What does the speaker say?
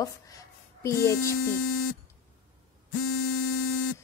Of PHP.